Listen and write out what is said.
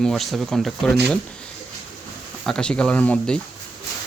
হোয়াটসঅ্যাপে কন্ট্যাক্ট করে নেবেন। আকাশি কালারের মধ্যেই।